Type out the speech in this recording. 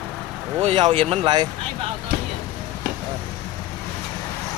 โอ้ย เอาเอ็นมันไหล ไอ้บ่าวตอนนี้